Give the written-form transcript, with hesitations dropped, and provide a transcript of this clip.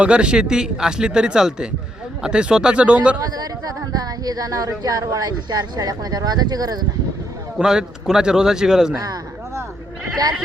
बगर शेती असली तरी चालते. आता हे स्वतःचं डोंगर. रोजगारीचा धंदा नाही. हे जनावर चार वळायचे, चार शेळ्या, कोणाच्या रोजाची गरज नाही. कुणाच्या रोजाची गरज नाही. हा. चार.